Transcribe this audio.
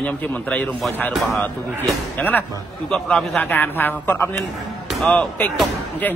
ខ្ញុំជាមន្ត្រីរំបឆៅរបស់ទូទូជាតិអញ្ចឹងណា គឺគាត់ផ្ដល់ភាសាការថាគាត់អត់មានកិច្ចកុកអញ្ចេះ។